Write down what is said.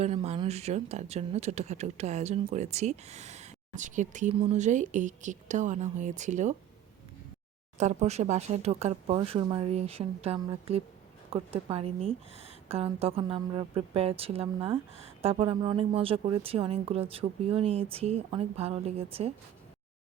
মানুষজন, তার জন্য ছোটোখাটো একটু আয়োজন করেছি। আজকের থিম অনুযায়ী এই কেকটাও আনা হয়েছিল। তারপর সে বাসায় ঢোকার পর সুরমার রিয়েকশনটা আমরা ক্লিপ করতে পারিনি, কারণ তখন আমরা প্রিপেয়ার ছিলাম না। তারপর আমরা অনেক মজা করেছি, অনেকগুলো ছবিও নিয়েছি, অনেক ভালো লেগেছে।